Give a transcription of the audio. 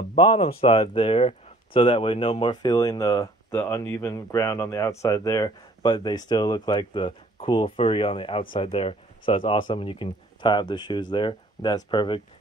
Bottom side there, so that way no more feeling the uneven ground on the outside there, but they still look like the cool furry on the outside there. So that's awesome, and you can tie up the shoes there. That's perfect.